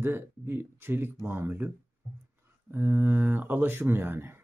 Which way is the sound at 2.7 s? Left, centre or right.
Right.